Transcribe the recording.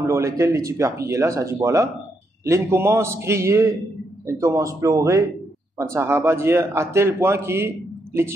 lor lekel li ti pe apiye la, sa dibwa la, li'nn koumans kriye, li'nn koumans plore. Bann sahaba dir, a tel pwin ki li ti